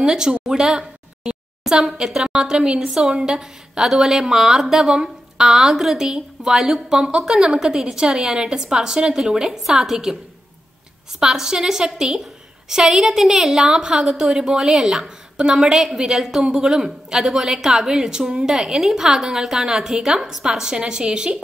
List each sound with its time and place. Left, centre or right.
0.0 s a woman's voice: centre
11.1 s a woman's voice: centre